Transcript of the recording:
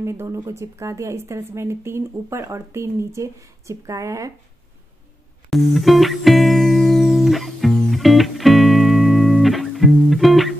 में दोनों को चिपका दिया। इस तरह से मैंने 3 ऊपर और 3 नीचे चिपकाया है।